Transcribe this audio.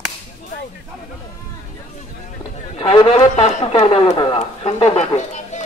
6 বলে 5টি 4 মারল তারা, সুন্দর ব্যাটিং।